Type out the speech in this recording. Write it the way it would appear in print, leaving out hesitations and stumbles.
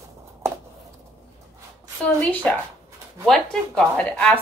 So Aleesha, what did God ask